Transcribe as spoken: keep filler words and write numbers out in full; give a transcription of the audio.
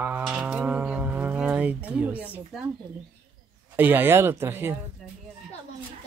Ay, Dios. Él murió en Los Ángeles. Y allá lo trajeron. Allá lo trajeron.